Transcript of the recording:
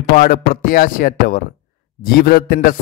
ഒരുപാട് പ്രത്യാശയറ്റവർ, ജീവിതത്തിന്റെ.